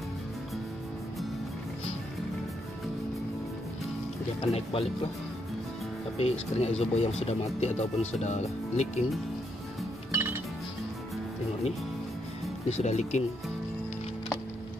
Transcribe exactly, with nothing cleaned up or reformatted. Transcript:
Dia akan naik balik lah. Tapi sekiranya absorber yang sudah mati ataupun sudah leaking, tengok ni, ini sudah leaking.